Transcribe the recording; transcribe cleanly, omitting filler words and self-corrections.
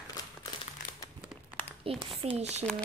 อีก 4 ชิ้น